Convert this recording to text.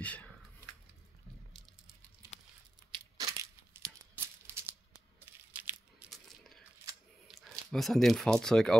Was an dem Fahrzeug auch